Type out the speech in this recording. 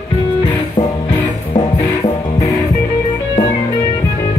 (no speech)